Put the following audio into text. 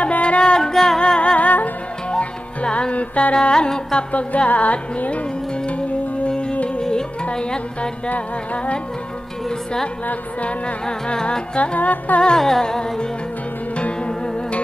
Beraga lantaran kapegat milik kaya kadar bisa laksanakan.